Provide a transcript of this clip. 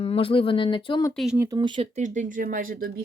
Можливо, не на цьому тижні, тому що тиждень вже майже добіг.